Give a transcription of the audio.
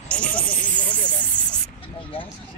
Ne oluyor lan? Ya yanlış.